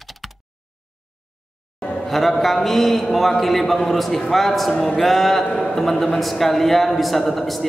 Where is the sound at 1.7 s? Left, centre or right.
Centre.